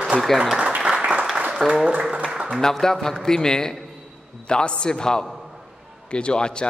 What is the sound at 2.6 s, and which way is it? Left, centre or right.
A man's voice, centre.